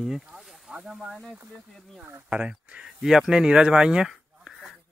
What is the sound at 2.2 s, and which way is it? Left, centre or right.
Speech, right.